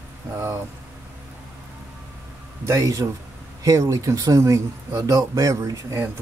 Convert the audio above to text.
Days of heavily consuming adult beverage and